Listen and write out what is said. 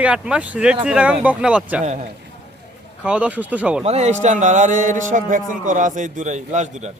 8 মাস, red Chittagong বকনা বাচ্চা। হ্যাঁ হ্যাঁ। খাওয়া দাওয়া সুস্থ সবল। মানে স্ট্যান্ডার্ড। আর এর সব ভ্যাকসিন করা আছে এই দুটাই, লাস্ট দুটার।